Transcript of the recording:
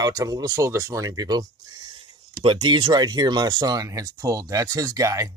I'm a little slow this morning, people. But these right here, my son has pulled. That's his guy.